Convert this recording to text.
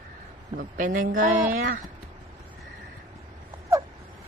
못 빼는 거예요?